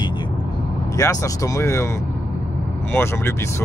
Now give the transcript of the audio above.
Ясно, что мы можем любить свою